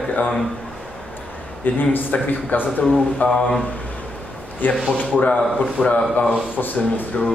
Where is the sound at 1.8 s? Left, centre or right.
Left.